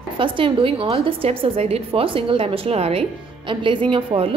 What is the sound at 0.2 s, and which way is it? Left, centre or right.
A woman's voice, right.